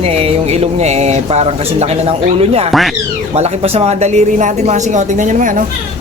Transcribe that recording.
Eh, yung ilong niya eh, parang kasing laki na ng ulo niya. Malaki pa sa mga daliri natin, mga singko. Tingnan niyo naman, ano?